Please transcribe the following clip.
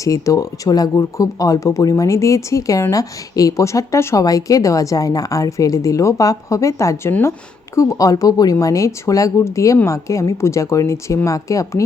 তো ছোলা গুড় খুব অল্প পরিমাণে দিয়েছি, কেননা এই প্রসাদটা সবাইকে দেওয়া যায় না, আর ফেলে দিলেও পাপ হবে, তার জন্য খুব অল্প পরিমাণে ছোলা গুড় দিয়ে মাকে আমি পূজা করে নিচ্ছি। মাকে আপনি।